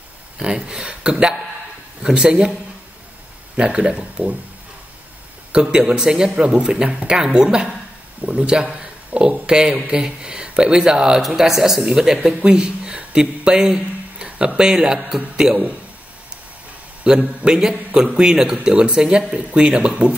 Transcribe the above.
Đấy. Cực đại gần C nhất là cực đại bậc 4. Cực tiểu gần C nhất là 4,5, càng 4 ba. 4 đúng chưa? Ok ok. Vậy bây giờ chúng ta sẽ xử lý vấn đề PQ. Thì P là cực tiểu gần B nhất, còn Q là cực tiểu gần C nhất, vậy Q là bậc 4.